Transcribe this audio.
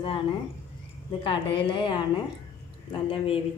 ഇത് കടലയാണ്, നല്ല.